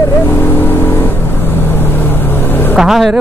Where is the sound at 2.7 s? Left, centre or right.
Centre.